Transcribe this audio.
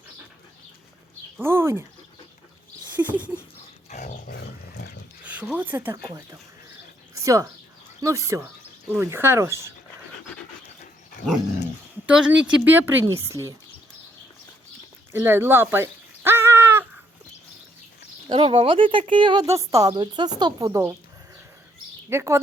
Луня. Що це таке там? Все, ну все, Лунь, хорош. То ж не тебе принесли. Глянь, лапай. А! Рома, вони таки його достануть, це сто пудов. Як вони.